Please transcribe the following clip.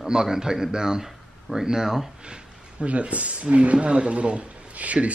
I'm not gonna tighten it down right now. Where's that sleeve? I had like a little shitty